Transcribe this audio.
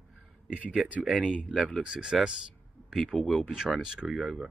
If you get to any level of success, people will be trying to screw you over.